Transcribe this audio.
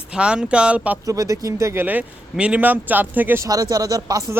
স্থানকাল পাত্রভেদে কিনতে গেলে মিনিমাম 4 থেকে 4,500, 5,000।